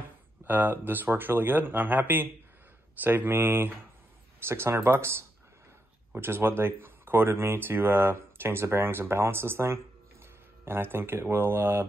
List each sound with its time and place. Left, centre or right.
0.5 s speech: right